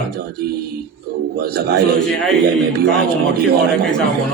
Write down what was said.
ကျွန်တော်ဒီဟိုစကားလည်း ဆိုရှင်အဲ့ ရိုက်မယ်ပြီး ကား တော့ကျွန်တော်ဒီ ပေါ်မှာဖြစ်သွားတဲ့ကိစ္စပေါ့။